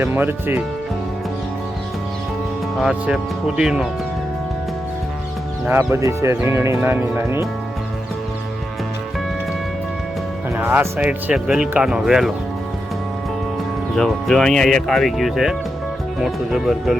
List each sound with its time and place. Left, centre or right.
0.0 s speech: right
2.9 s speech: centre
5.6 s speech: right
6.0 s speech: right
10.5 s speech: right
11.0 s speech: centre
11.8 s speech: centre
13.9 s speech: centre